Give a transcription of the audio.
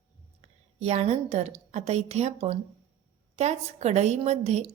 यानंतर आता इथे आपण त्याच कढईमध्ये.